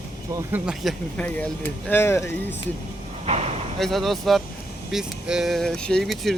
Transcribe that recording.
Sonunda kendine geldi. İyisin. Neyse dostlar, biz şeyi bitirdik.